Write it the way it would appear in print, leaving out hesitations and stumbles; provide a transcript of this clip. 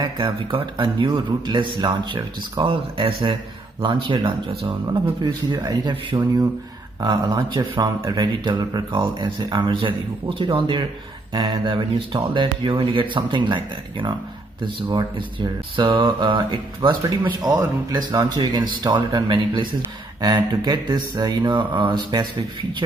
We got a new rootless launcher which is called as a Lawnchair launcher. So in one of my previous videos, I did have shown you a launcher from a Reddit developer called as a Amir Zaidi, who posted on there, and when you install that, you're going to get something like that. You know, this is what is there. So it was pretty much all rootless launcher. You can install it on many places, and to get this specific feature.